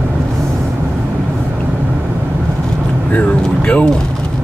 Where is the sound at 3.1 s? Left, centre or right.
Left.